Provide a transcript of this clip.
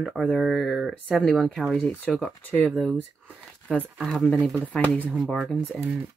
Or they're 71 calories each, so I got two of those because I haven't been able to find these in Home Bargains in